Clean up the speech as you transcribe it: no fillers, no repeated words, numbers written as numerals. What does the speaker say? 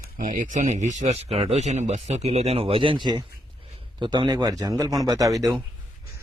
120 વર્ષ ઘરડો છે અને 200 કિલો તેનું વજન છે. તો તમને એકવાર જંગલ પણ બતાવી દઉં.